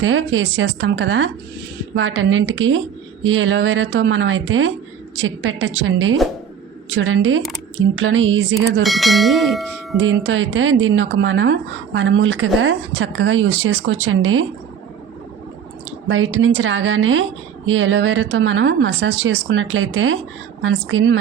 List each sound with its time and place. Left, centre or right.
0.0 s speech: right
8.5 s bell: centre
10.0 s speech: right
16.0 s speech: right